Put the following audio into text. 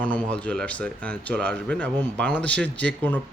স্বর্ণমহল জুয়েলার্সে চলে আসবেন এবং বাংলাদেশের যে কোনো